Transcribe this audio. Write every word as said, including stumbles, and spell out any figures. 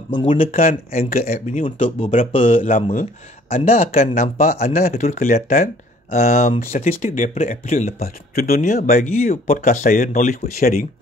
Menggunakan Anchor app ini untuk beberapa lama, anda akan nampak, anda akan terus kelihatan um, statistik daripada episod lepas. Contohnya bagi podcast saya, Knowledge Worth Sharing.